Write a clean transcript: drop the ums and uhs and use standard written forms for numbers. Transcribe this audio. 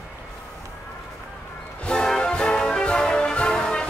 (no speech)